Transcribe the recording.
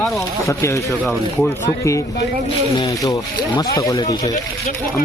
2751, ફૂલ સૂકી અને જો મસ્ત ક્વોલિટી છે.